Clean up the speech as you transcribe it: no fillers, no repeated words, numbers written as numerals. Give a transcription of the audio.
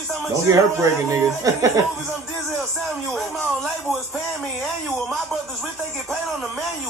Don't get her pregnant, nigga. Movies, I'm Denzel Samuel. My own label is paying me annual. My brothers rich, they get paid on the manual.